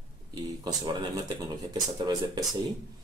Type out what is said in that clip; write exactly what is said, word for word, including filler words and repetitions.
Y conservaron la misma tecnología que es a través de P C I.